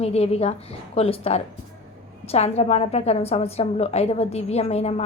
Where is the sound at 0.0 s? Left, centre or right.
Left.